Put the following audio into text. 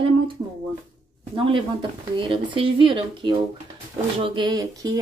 Ela é muito boa. Não levanta poeira. Vocês viram que eu joguei aqui.